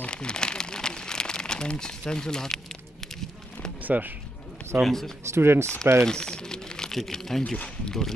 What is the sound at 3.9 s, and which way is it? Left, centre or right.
Speech, right.